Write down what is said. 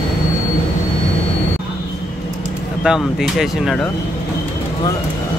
మొత్తం తీసేసినాడు.